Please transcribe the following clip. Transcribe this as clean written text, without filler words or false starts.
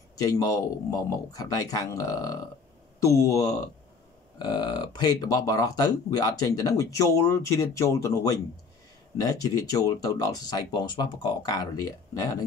ចេញមកផ្នែកខាងតួភេទរបស់បរោះទៅ វាអត់ចេញទៅហ្នឹង វាចូលជ្រៀតចូលទៅនោះវិញណា ជ្រៀតចូលទៅដល់សរសៃពងស្វាស បង្កការរលាកណា អាហ្នឹង។